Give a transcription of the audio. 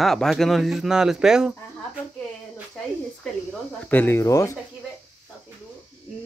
Ah, va que no le hizo nada al espejo. Ajá, porque los chais es peligroso. Peligroso. Aquí ve, está así duro.